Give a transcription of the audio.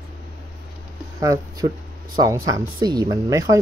ถ้าชุด 2 3 4 มันไม่ค่อย